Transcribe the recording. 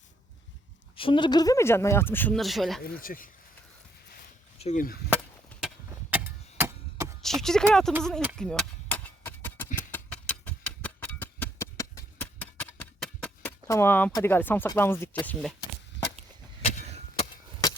Şunları kırıvermeyeceksin hayatım, şunları şöyle. Elini çek. Çek elini. Çiftçilik hayatımızın ilk günü. Tamam hadi gari samsaklarımızı dikeceğiz şimdi.